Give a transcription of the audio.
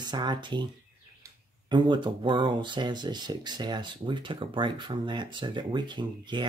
Society and what the world says is success. We've took a break from that so that we can get.